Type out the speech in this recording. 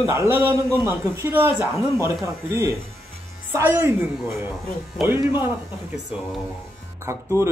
날아가는 것만큼 필요하지 않은 머리카락들이 쌓여 있는 거예요. 얼마나 답답했겠어. 각도를.